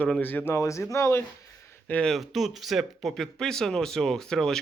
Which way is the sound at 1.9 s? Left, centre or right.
Left.